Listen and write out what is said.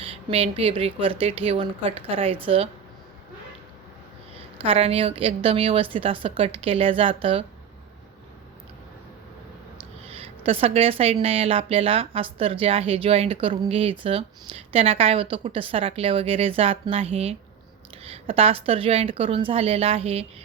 Main फॅब्रिकवरती ठेवून cut करायचं, कारण एकदम व्यवस्थित असं कट केलं जातं. तर सगळ्या साईडनं याला आपल्याला अस्तर जे आहे जॉईंट करून घ्यायचं. त्यांना काय होतं, कुठं सरकल्या वगैरे जात नाही. आता अस्तर जॉईंट करून झालेलं आहे.